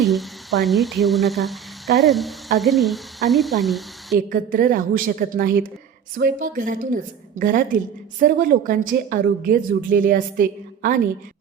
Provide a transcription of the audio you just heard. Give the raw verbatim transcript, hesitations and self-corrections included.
पाणी ठेवू नका, कारण अग्नी आणि पाणी एकत्र राहू शकत नाहीत. स्वयंपाकघरातूनच घरातील सर्व लोकांचे आरोग्य जुडलेले असते आणि.